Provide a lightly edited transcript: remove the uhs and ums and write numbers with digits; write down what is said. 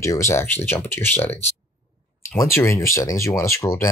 Do is actually jump into your settings. Once you're in your settings, you want to scroll down.